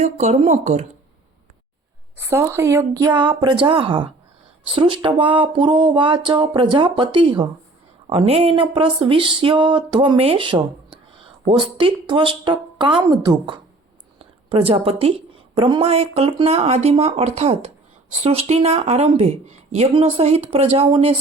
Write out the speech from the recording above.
કર્મ કર. સહ યજ્ઞા પ્રજાઃ સૃષ્ટવા પુરોવાચ પ્રજાપતિઃ અનેન પ્રસવિષ્ય ત્વમેષ વોસ્તિત્વષ્ટ કામધુક. પ્રજાપતિ બ્રહ્માએ કલ્પના આદિમાં અર્થાત સૃષ્ટિના આરંભે યજ્ઞ સહિત પ્રજાઓને.